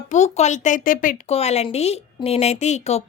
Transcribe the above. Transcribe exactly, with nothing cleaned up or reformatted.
Cup కొలత అయితే పెట్టుకోవాలండి. నేనైతే ఈ కప్పు.